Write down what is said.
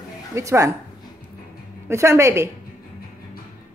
Which one? Which one, baby?